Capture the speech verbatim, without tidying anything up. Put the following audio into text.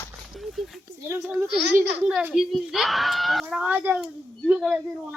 কি জিনিস রে?